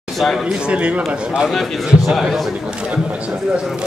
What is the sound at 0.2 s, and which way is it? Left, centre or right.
Speech, centre.